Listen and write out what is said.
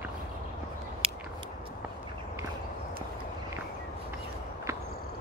(no speech)